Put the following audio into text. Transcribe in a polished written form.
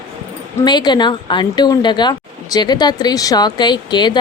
మేఘన అంటూ ఉండగా జగదాత్రి షాక్ అయి.